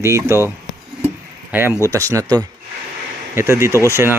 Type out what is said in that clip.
Dito. Ayan, butas na to. Ito, dito ko siya.